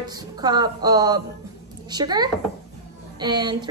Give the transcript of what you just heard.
Cup of sugar and